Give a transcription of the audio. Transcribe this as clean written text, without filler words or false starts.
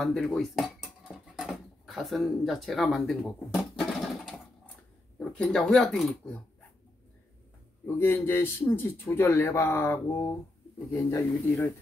만들고 있습니다. 갓은 이제 제가 만든 거고, 이렇게 이제 호야등이 있고요. 요게 이제 심지 조절 레버하고, 요게 이제 유리를.